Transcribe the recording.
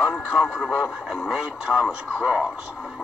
Uncomfortable and made Thomas cross.